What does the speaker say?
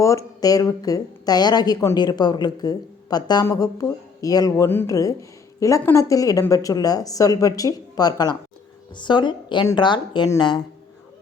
4 தேர்வுக்கு தயாராகி கொண்டிருப்பவர்களுக்கு 10ஆம் வகுப்பு இயல் 1 இலக்கணத்தில் இடம்பெற்றுள்ள சொல் பற்றி பார்க்கலாம். சொல் என்றால் என்ன?